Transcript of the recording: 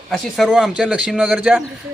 अशी सर्व आमच्या लक्ष्मीनगरच्या.